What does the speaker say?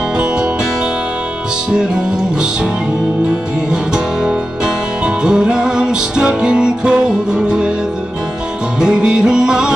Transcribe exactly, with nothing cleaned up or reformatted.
He said, I wanna see you again, but I'm stuck in cold weather. Maybe tomorrow.